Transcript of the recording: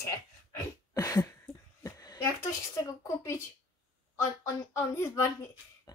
Jak ktoś chce go kupić, on jest bardziej.